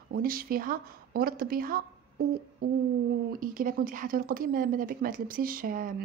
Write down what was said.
ونشفيها ورطبيها، و كذا كنتي حترقدي ماذا بك ما تلبسيش.